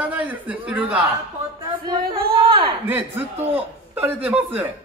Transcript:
ないですね、汁が。すごい。ね、ずっと垂れてます。